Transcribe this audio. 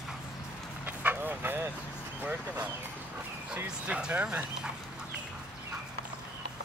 Oh man, she's working on it. She's determined.